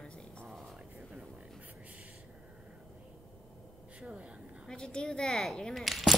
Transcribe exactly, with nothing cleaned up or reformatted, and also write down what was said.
Oh, you're gonna win for sure. Surely I'm not. Why'd you do that? You're gonna.